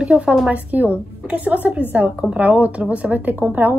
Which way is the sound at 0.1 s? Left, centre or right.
Right.